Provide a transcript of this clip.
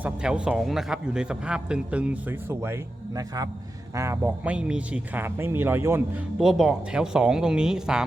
แถว2นะครับอยู่ในสภาพตึงๆ สวยๆนะครับ เบาะไม่มีฉีกขาดไม่มีรอยย่น ตัวเบาะแถว 2 ตรงนี้สา